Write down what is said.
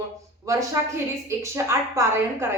वर्षाखेरीस 108 पारायण करायचं.